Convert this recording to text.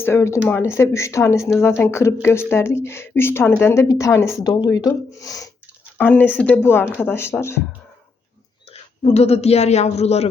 Öldü maalesef. 3 tanesini de zaten kırıp gösterdik. 3 taneden de bir tanesi doluydu. Annesi de bu arkadaşlar. Burada da diğer yavruları.